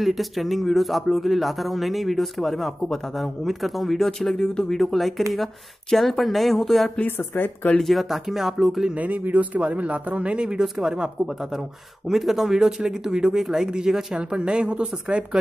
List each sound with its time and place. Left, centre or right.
0.0 s speech: centre
7.1 s speech: left
7.8 s speech: centre
8.9 s speech: right; by 11.1 s centre
12.1 s speech: centre; by 15.2 s right